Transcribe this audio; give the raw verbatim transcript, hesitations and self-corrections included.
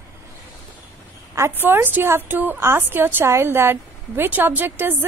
At first you have to ask your child that which object is